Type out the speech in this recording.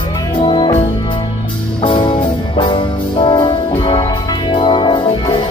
(no speech)